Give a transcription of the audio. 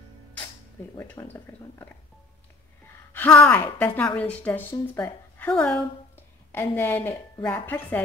Wait, which one's the first one? Okay. Hi, that's not really suggestions, but hello. And then Ratpack said,